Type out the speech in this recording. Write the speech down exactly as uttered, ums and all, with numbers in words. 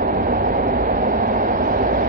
(no speech)